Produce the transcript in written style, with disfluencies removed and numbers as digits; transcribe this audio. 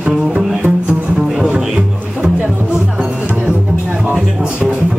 じゃあお父さんが作ってるお米なんで。